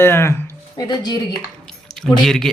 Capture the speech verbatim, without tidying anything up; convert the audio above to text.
ಇದು ಜೀರಿಗೆ. ಜೀರಿಗೆ.